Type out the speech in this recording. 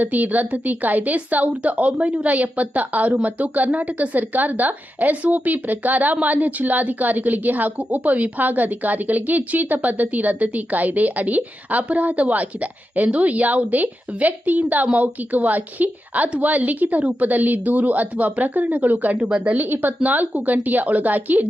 ರದ್ದತಿ ಕಾಯ್ದೆ 1976 ಮತ್ತು ಕರ್ನಾಟಕ ಸರ್ಕಾರದ ಎಸ್ಒಪಿ ಪ್ರಕಾರ ಮಾನ್ಯ ಜಿಲ್ಲಾಧಿಕಾರಿಗಳಿಗೆ ಹಾಗೂ ಉಪವಿಭಾಗಾಧಿಕಾರಿಗಳಿಗೆ ಜೀತ ಪದ್ಧತಿ ರದ್ದತಿ ಕಾಯ್ದೆ ಅಡಿ ಅಪರಾಧವಾಗಿದೆ ಎಂದು ಯಾವುದೇ ವ್ಯಕ್ತಿಯಿಂದ ಮೌಖಿಕವಾಗಿ ಅಥವಾ ಲಿಖಿತ ರೂಪದಲ್ಲಿ ದೂರು ಅಥವಾ ಪ್ರಕರಣಗಳು ಕಂಡುಬಂದಲ್ಲಿ 24 ಗಂಟೆಯ ಒಳಗಾಗಿ.